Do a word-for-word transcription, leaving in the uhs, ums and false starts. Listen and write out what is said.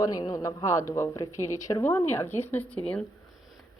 Ну, нагадував в рефілі червоний, а в дійсності він.